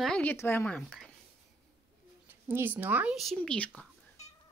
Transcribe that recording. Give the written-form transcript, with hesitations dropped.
Знаю, где твоя мамка. Не знаю, Симбишка.